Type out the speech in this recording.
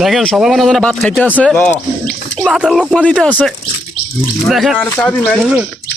দেখেন সবাই মানে যেন ভাত খাইতে আছে, ভাতের লোকমা দিতে আছে। দেখেন।